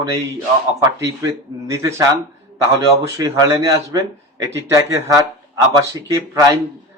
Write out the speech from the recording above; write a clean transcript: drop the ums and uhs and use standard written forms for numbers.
এই অফারটি নিতে চান তাহলে অবশ্যই হারল্যানে আসবেন। এটি ট্যাকেরহাট আবাসিকে প্রাইম।